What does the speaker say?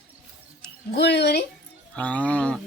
गोळीवरी. हा.